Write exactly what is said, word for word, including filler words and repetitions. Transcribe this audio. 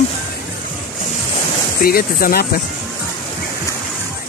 Привет из Анапы.